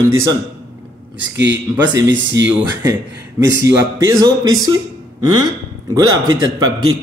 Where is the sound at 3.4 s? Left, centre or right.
Right.